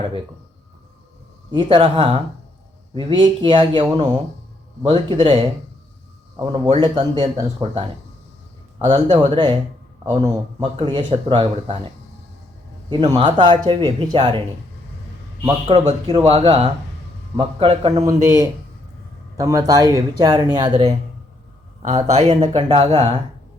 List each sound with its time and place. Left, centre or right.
1.5 s speech: centre
12.9 s speech: centre
15.4 s speech: right
19.4 s speech: centre
21.8 s speech: right